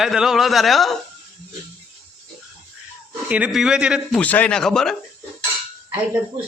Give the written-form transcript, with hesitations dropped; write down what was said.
દલો હમણાં તારે હો. એને પીવે તેને પૂછાય ના ખબર. આ એટલે.